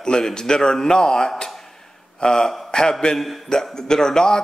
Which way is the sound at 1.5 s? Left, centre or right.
Centre.